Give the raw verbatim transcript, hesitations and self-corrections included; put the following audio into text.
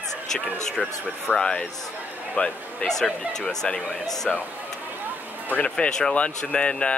Chicken strips with fries, but they served it to us anyways, so we're gonna finish our lunch and then uh,